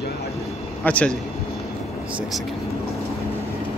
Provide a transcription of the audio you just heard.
अच्छा जी, एक सेकेंड।